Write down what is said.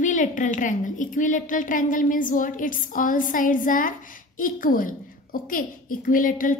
Equilateral triangle. Equilateral triangle means what? Its all sides are equal. Okay, equilateral.